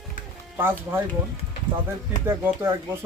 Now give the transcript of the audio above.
পাঁচ ভাই বোন, তাদের পিতা গত এক বছর।